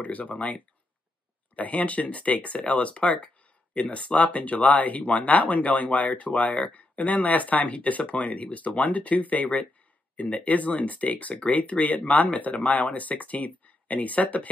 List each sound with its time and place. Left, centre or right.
0.0 s speech: left
1.6 s speech: left